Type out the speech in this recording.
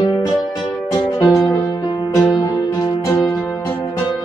(no speech)